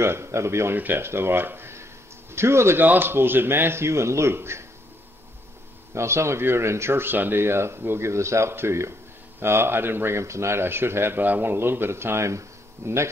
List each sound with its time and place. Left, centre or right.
0.0 s speech: right
0.7 s speech: right
5.9 s speech: right